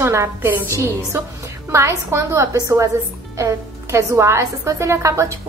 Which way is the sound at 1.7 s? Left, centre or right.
Right.